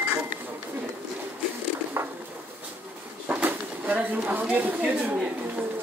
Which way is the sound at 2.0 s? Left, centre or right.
Right.